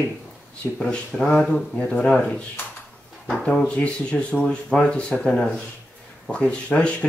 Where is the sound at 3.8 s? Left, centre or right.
Centre.